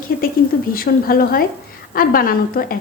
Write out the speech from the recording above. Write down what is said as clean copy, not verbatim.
খেতে কিন্তু ভীষণ ভালো হয় আর বানানো তো।